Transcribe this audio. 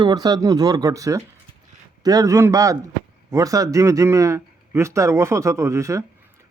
વરસાદનું જોર ઘટશે. 13 જૂન બાદ વરસાદ ધીમે ધીમે વિસ્તાર ઓછો થતો જશે.